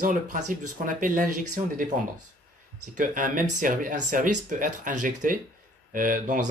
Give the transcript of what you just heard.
Le principe de ce qu'on appelle l'injection des dépendances. C'est qu'un même service, un service peut être injecté dans